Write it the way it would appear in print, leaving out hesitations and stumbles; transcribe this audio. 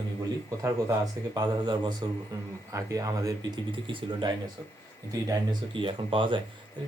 আমি বলি, কথার কথা, আজ থেকে 5000 বছর আগে আমাদের পৃথিবীতে কী ছিল? ডাইনোসর। কিন্তু এই ডাইনোসর কি এখন পাওয়া যায়? তাহলে।